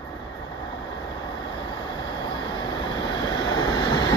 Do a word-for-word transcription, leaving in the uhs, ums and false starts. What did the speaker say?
(no speech)